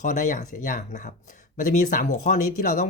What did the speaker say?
ข้อได้อย่างเสียอย่างนะครับ มันจะมี 3 หัวข้อนี้ที่เราต้อง